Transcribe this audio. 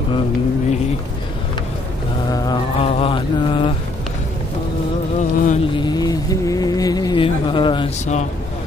Ümmi ve ala alihi ve.